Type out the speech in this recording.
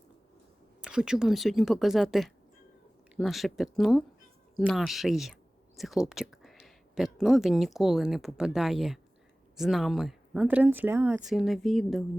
Хочу вам сьогодні показати наше пятно, це хлопчик. Пятно, він ніколи не попадає з нами на трансляцію, на відео.